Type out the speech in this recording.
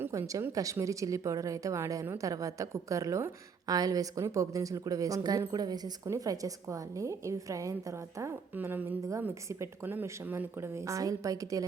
కొంచెం Kashmiri chilli powder అయితే వాడాను. తర్వాత కుక్కర్లో ఆయిల్ వేసుకుని పోపు దినుసులు కూడా వేసుకుని వంకాయలు కూడా వేసేసుకుని ఫ్రై చేసుకోవాలి. ఇవి ఫ్రై అయిన తర్వాత మనం ముందుగా మిక్సీ పెట్టుకున్న మిశ్రమాన్ని కూడా వేసి ఆయిల్ పైకి తేలే.